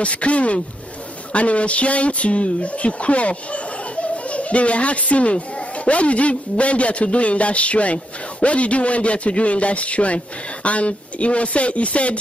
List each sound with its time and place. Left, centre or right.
0.0 s a man's voice: left